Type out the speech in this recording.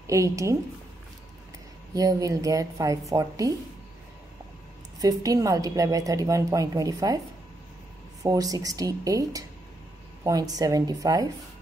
18. Here we'll get 540. 15 multiplied by 31.25, 468.75.